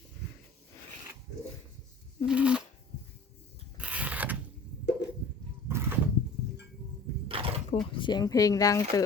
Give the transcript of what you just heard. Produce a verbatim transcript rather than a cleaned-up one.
อืม โอ้เสียงเพลงดังเติบ